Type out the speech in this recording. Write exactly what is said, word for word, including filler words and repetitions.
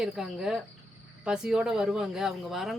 இருக்காங்க, பசியோடு வருவாங்க. அவங்க வர.